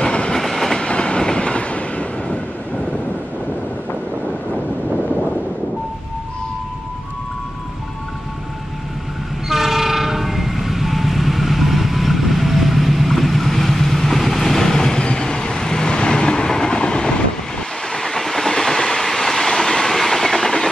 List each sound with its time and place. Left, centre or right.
0.0 s train: left
0.4 s train: centre
0.7 s train: left
9.5 s train: centre; by 17.1 s left
17.9 s train: centre